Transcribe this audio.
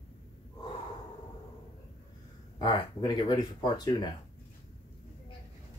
All right, we're going to get ready for part two now.